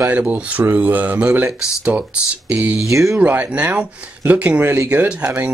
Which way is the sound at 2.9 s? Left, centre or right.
Right.